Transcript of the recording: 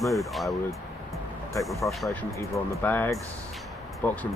Mood. I would take my frustration either on the bags, boxing.